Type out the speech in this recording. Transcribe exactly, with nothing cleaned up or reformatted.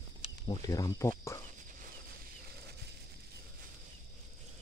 Mau dirampok.